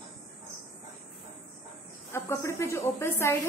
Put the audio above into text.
अब कपड़े पे जो ओपन साइड है।